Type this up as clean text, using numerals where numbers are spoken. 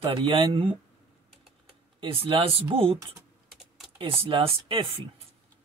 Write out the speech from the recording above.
Estaría en /boot/EFI.